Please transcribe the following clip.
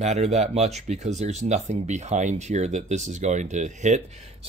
Matter that much because there's nothing behind here that this is going to hit.